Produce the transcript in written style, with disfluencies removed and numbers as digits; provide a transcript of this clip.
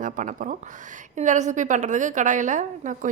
பண்ண போகிறோம். இந்த ரெசிபி பண்ணுறதுக்கு கடாயில் நான்